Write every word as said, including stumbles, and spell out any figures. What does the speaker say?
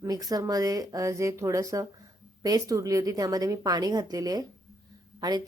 मिक्सरमध्ये जे थोडंसं पेस्ट उरली होती त्यामध्ये मी पाणी घातलेले आहे आणि.